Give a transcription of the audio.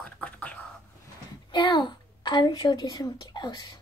Now, I haven't showed you something else.